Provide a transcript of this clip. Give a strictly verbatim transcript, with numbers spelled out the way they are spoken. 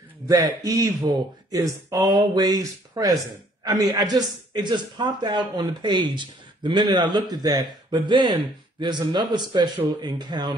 That evil is always present. I mean, I just, it just popped out on the page the minute I looked at that. But then there's another special encounter.